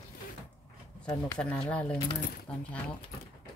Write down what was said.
สนุกสนานร่าเริงมากตอนเช้า